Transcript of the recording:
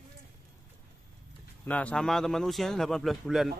Nah, sama teman usianya 18 bulan.